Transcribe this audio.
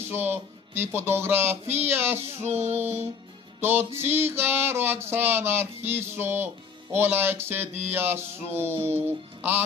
Τη φωτογραφία σου, το τσίγαρο ξαναρχίσω, όλα εξαιτίας σου.